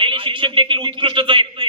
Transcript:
शिक्षक देखील उत्कृष्टच आहेत.